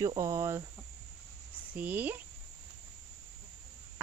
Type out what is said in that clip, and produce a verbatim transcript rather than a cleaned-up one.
You all. See?